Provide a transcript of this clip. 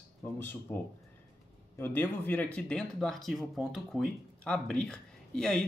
Vamos supor, eu devo vir aqui dentro do arquivo .cui, abrir, e aí